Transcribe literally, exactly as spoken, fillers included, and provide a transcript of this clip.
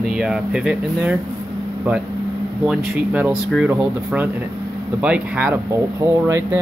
The uh, pivot in there, but one sheet metal screw to hold the front, and it, the bike had a bolt hole right there.